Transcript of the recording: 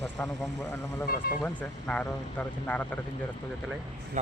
રસ્તાનું કામ, એટલે મતલબ રસ્તો બનશે નારા તરફથી જે રસ્તો જતો.